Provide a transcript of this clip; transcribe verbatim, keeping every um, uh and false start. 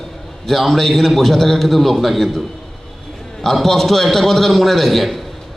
যে আমরা এখানে বসে থাকা কিন্তু লোক না কিন্তু। আর স্পষ্ট একটা কথা মনে রাখেন।